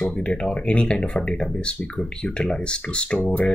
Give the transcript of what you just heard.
the data, or any kind of a database we could utilize to store it.